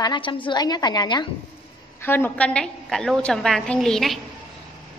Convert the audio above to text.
Bán là 150 nhá cả nhà nhá. Hơn 1 cân đấy, cả lô trầm vàng thanh lý này.